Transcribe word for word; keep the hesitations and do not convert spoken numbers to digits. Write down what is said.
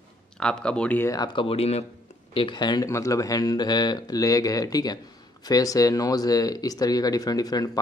आपका बॉडी है, आपका बॉडी में एक हैंड मतलब हैंड है, लेग है, ठीक है, फेस है, नोज़ है, इस तरीके का डिफरेंट डिफरेंट।